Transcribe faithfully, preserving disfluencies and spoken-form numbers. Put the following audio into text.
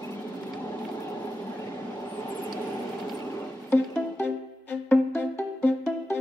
(no speech)